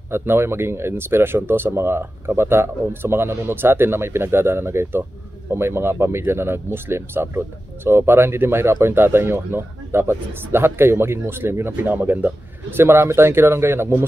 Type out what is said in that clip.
At naway maging inspirasyon to sa mga kabata o sa mga nanonood sa atin na may pinagdadaanan na ganito o may mga pamilya na nag-Muslim sa abroad. So para hindi din mahirapan yung tatay nyo, no? Dapat lahat kayo maging Muslim, yun ang pinakamaganda. Kasi marami tayong kilalang ganyan, nagmumuslim.